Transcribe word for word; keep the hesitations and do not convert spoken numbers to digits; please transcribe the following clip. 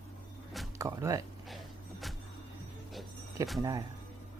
เกาะด้วย เก็บไม่ได้อะ